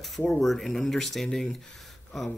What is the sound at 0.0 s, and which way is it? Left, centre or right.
Speech, centre.